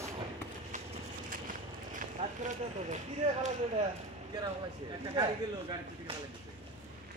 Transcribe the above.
একটা গাড়ি গেল, গাড়ি থেকে ফেলে দিছে।